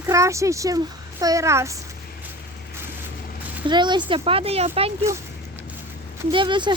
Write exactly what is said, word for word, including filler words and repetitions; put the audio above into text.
Краще, ніж той раз. Вже листя падає, опеньків. Дивлюся.